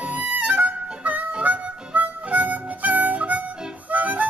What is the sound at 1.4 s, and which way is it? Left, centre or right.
Harmonica, right.